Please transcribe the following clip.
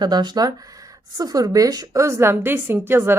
Arkadaşlar 05 Özlem Desing yazarak.